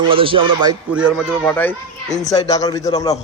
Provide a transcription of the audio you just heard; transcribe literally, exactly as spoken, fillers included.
বাংলাদেশে আমরা bike courier মাধ্যমে পাঠাই, ইনসাইড ঢাকার ভিতরে আমরা।